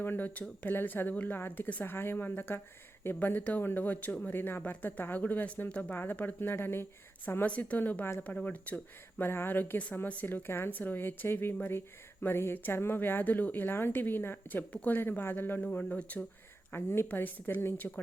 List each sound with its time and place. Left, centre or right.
0.0 s a woman's voice: left
7.4 s speech: centre
15.6 s speech: centre
16.7 s a woman's voice: left